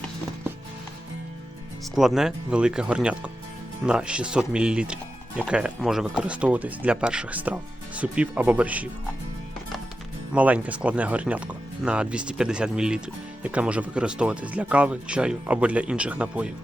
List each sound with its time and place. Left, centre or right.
2.0 s speech: centre
10.3 s speech: centre